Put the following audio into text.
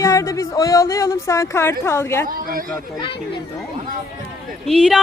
Yerde biz oyalayalım, sen kart al gel. Ben kart alıp geleyim, tamam mı? Hira.